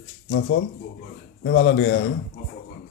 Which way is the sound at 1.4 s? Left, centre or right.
Left.